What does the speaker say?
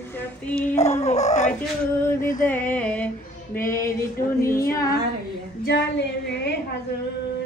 करती हूँ खजूर दे मेरी दुनिया जलवे हजूर।